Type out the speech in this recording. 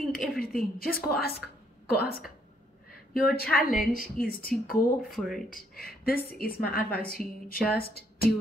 Everything. Just go ask. Go ask. Your challenge is to go for it. This is my advice to you. Just do.